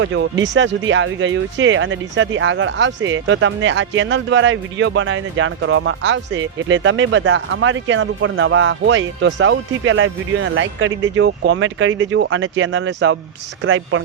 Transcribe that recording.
છો, ડીસા સુધી આવી ગયું છે અને ડીસાથી આગળ આવશે તો તમને આ ચેનલ દ્વારા વિડીયો બનાવીને જાણ કરવામાં આવશે. એટલે તમે બધા અમારી ચેનલ ઉપર નવા હોય તો સૌથી પહેલા વિડીયોને લાઈક કરી દેજો, કોમેન્ટ કરી દેજો અને ચેનલને સબસ્ક્રાઈબ પણ.